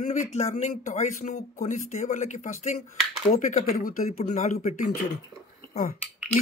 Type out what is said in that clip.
With learning toys నువ్వు కొనిస్తే వాళ్ళకి first thing ఓపిక పెరుగుతుంది. ఇప్పుడు 4 పెట్టించుడు.